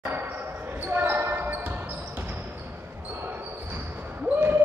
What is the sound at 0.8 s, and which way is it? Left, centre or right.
Basketball bounce, right.